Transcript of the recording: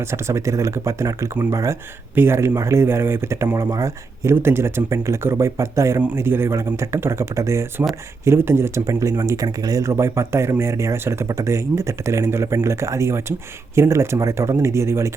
சட்டசபை தேர்தலுக்கு 10 நாட்களுக்கு முன்பாக பீகாரில் மகளிர் வேலைவாய்ப்பு திட்டம் மூலமாக 75 லட்சம் பெண்களுக்கு ரூபாய் 10,000 நிதியுதவி வழங்கும் திட்டம் தொடங்கப்பட்டது. சுமார் 75 லட்சம் பெண்களின் வங்கிக் கணக்குகளில் ரூபாய் 10,000 நேரடியாக செலுத்தப்பட்டது. இந்த திட்டத்தில் இணைந்துள்ள பெண்களுக்கு அதிகபட்சம் 2 லட்சம் வரை தொடர்ந்து நிதியுதவி அளிக்க.